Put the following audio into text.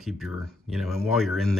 Keep your, you know, and while you're in